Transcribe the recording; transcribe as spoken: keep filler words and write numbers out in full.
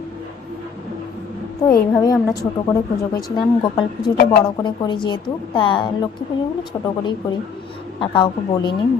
তো এইভাবেই আমরা ছোট করে পুজো করেছিলাম। গোপাল পুজোটা বড় করে করি যেহেতু, তা লক্ষ্মী পুজোগুলো ছোটো করেই করি, আর কাউকে বলিনি।